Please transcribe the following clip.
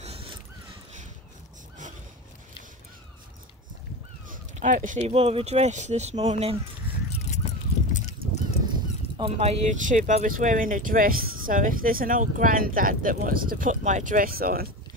I actually wore a dress this morning. On my YouTube I was wearing a dress, so if there's an old granddad that wants to put my dress on,